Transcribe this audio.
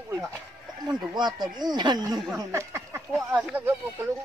Man duwata ingnan. Wa sila ga kalung.